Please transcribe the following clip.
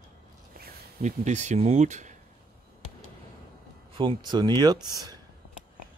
Mit ein bisschen Mut funktioniert's.